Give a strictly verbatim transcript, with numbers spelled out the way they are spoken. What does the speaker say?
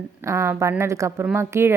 பண்ணதுக்கப்புறமா கீழே.